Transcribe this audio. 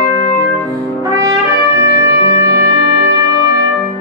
(no speech)